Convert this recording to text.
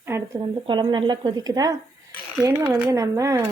அடுத்து வந்து குழம்பு நல்லா கொதிக்குதா, வேணுமா வந்து நம்ம.